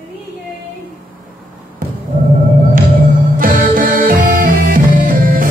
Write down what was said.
DJ.